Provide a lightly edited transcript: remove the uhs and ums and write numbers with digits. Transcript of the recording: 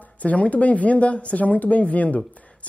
Seja muito bem-vinda, seja muito bem-vindo.